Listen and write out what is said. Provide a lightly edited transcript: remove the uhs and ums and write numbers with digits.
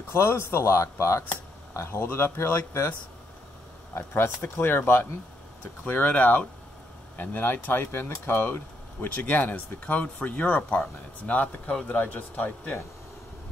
Close the lockbox, I hold it up here like this, I press the clear button to clear it out, and then I type in the code, which again is the code for your apartment. It's not the code that I just typed in.